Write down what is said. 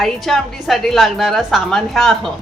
आईच्या आमटीसाठी लागणारा सामान ह्या.